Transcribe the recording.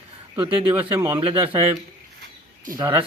તો તે દિવસે મામલેદાર સાહેબ, ધારા